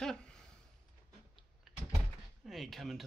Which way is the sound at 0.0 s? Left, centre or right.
Centre.